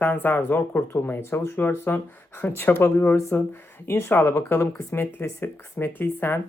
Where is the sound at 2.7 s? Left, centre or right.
Left.